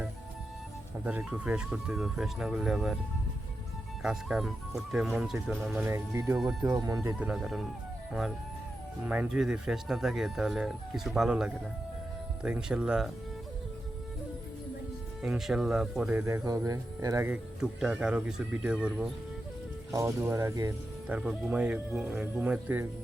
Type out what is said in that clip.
মাথাটা একটু ফ্রেশ করতে হবে, ফ্রেশ না করলে আবার কাজ কাম করতে মন চাইতো না, মানে ভিডিও করতেও মন চাইতো না, কারণ আমার মাইন্ড যদি ফ্রেশ না থাকে তাহলে কিছু ভালো লাগে না। তো ইনশাল্লাহ ইনশাল্লাহ পরে দেখা হবে। এর আগে টুকটাক আরও কিছু ভিডিও করব খাওয়া দাওয়ার আগে, তারপর ঘুমাইতে।